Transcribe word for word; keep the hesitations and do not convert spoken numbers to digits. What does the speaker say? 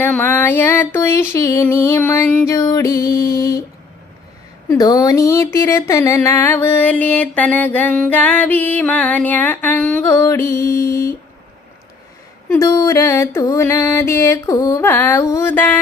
माय तुळशीनी मंजुडी. दोन्ही तीर्थन नावले तन गंगा भीमान्या अंगोडी. दूर तून देखू भाऊ.